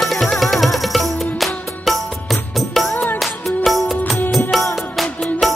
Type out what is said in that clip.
ना छूना, ना छू मेरा बदन।